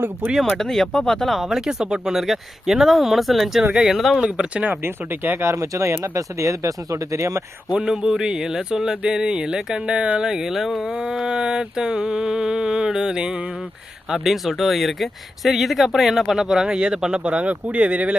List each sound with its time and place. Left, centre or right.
0.3 s speech: centre
3.7 s speech: centre
4.8 s speech: right
5.5 s speech: right
7.8 s speech: centre
10.9 s speech: centre
14.1 s speech: centre; by 18.1 s right